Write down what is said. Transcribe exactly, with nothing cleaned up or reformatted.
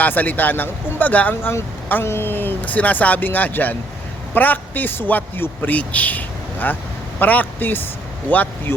Salita ng, kumbaga, ang, ang, ang sinasabi nga dyan, practice what you preach. Ha? Practice what you